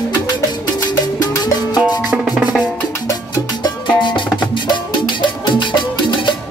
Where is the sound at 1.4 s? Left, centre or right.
Left.